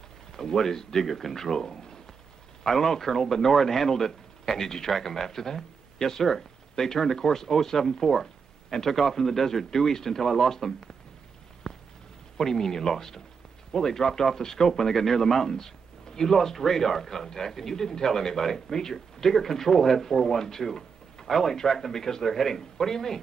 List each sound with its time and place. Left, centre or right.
0.3 s speech: centre
11.6 s a sound: centre
12.4 s speech: centre